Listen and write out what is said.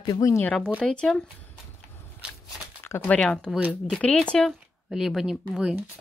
Вы не работаете, как вариант, вы в декрете, либо вы